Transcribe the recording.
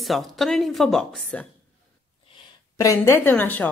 Sotto nell'info box. Prendete una ciotola.